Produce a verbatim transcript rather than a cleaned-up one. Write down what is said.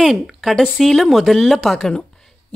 கடைசியில் முதல்ல பார்க்கணும்.